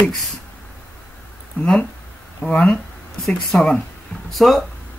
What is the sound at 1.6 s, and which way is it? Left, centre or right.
Speech, left.